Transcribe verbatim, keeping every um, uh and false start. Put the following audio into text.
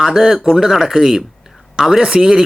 അത് കൊണ്ടു നടക്കുകയും അവരെ സ്വീകരിക്കുകയും.